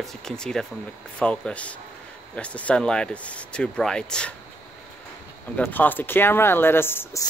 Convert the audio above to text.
If you can see that from the focus, because the sunlight is too bright. I'm gonna pause the camera and let us